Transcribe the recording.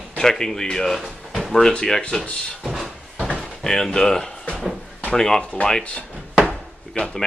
Checking the emergency exits and turning off the lights. We've got the